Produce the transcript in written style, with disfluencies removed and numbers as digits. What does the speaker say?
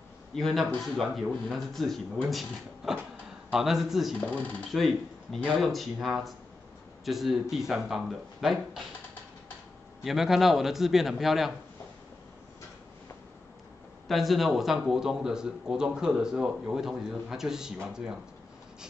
因为那不是软体的问题，那是字型的问题。好，那是字型的问题，所以你要用其他就是第三方的。来，有没有看到我的字变很漂亮？但是呢，我上国中课的时候，有位同学说他就是喜欢这样子。